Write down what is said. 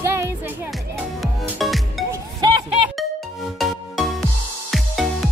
Guys, we're here at the airport.